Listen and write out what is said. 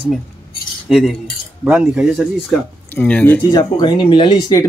इसमें ये देखिए ब्रांड दिखाइए सर जी इसका। ये चीज आपको कहीं नहीं मिला इस रेट।